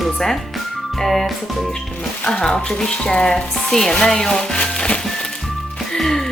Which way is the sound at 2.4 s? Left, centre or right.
Left.